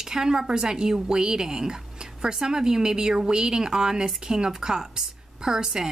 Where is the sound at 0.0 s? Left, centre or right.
Centre.